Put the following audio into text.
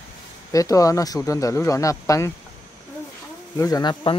Bé tôi nó sụt trên lúc rồi nó băng, lúc rồi nó băng.